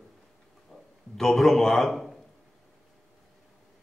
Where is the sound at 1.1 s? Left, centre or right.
Centre.